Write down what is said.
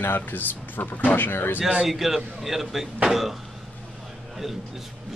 Out because for precautionary reasons. Yeah, he had a big. This